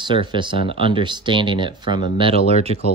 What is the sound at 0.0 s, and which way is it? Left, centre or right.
Speech, centre.